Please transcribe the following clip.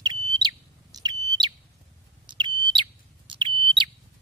(no speech)